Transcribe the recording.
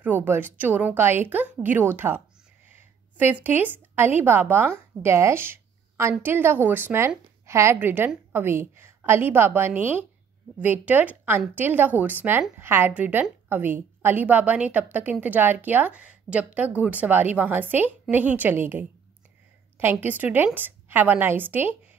Robbers, चोरों का एक गिरोह था। Fifth is Ali Baba dash until the horseman had ridden away. Ali Baba ने waited until the horseman had ridden away. Ali Baba ने तब तक इंतज़ार किया जब तक घुड़सवारी वहाँ से नहीं चले गई। Thank you students, have a nice day.